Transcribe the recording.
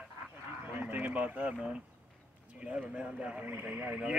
What do you think about that, man? Whatever, man. I'm down for anything. You already know.